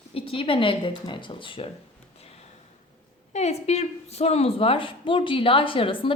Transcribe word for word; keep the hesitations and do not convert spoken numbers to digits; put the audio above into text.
ikiyi ben elde etmeye çalışıyorum. Evet, bir sorumuz var. Burcu ile Ayşe arasında